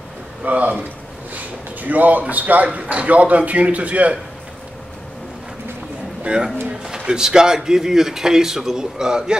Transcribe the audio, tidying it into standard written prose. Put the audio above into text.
Did Scott, you all done punitives yet? Yeah. Did Scott give you the case of the, yeah,